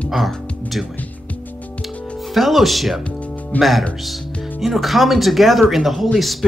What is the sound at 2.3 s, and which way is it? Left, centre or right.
Speech, centre.